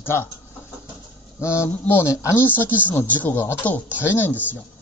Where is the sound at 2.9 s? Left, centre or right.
Left.